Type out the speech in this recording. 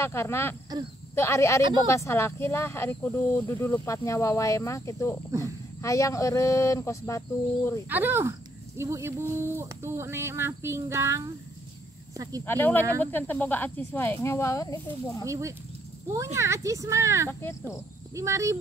Karena teu ari-ari boga salaki lah, ari kudu dudulupat nyawa wae mah kitu. Hayang eureun kos batur gitu. Aduh, ibu-ibu tuh nek mah pinggang sakit. Ada ulah nyebutkeun teu boga acis wae, ngewaeun ibu-ibu mah. Ibu punya acis mah. Tak kitu. 5.000.